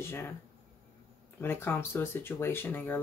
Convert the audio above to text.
When it comes to a situation in your